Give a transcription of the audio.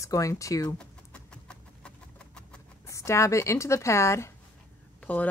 Going to stab it into the pad, pull it